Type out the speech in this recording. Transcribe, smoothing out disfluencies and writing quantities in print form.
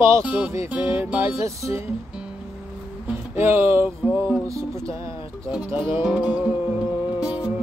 Posso viver mais assim. Eu vou suportar tanta dor.